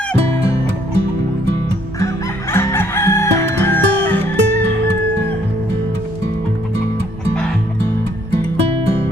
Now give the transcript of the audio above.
(no speech)